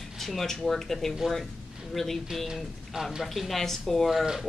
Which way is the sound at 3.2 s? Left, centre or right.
Centre.